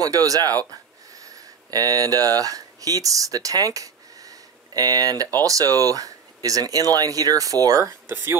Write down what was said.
It goes out and heats the tank and also is an inline heater for the fuel.